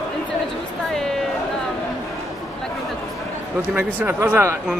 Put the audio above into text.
Tensione giusta e la grinta giusta. L'ultimissima cosa, un